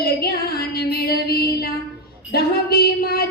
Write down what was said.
ज्ञान मिळविला. दहावी.